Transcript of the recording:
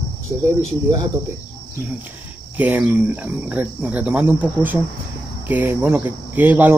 Se dé visibilidad a tope. Que retomando un poco eso, que bueno, que qué valor.